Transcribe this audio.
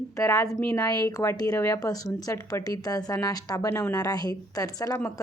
तर आज मी ना एक वाटी रव्यापासून चटपटीत असा नाश्ता बनवणार आहे. तर चला मग.